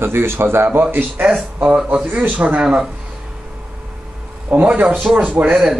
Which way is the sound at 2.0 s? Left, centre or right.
Right.